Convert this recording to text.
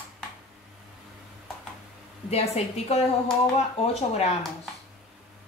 De aceitico de jojoba, 8 gramos.